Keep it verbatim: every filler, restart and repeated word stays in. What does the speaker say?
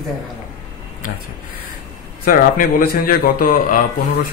ভালো। আচ্ছা স্যার, আপনি বলেছেন যে গত পনেরো।